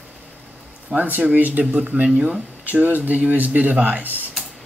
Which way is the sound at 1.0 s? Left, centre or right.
Right.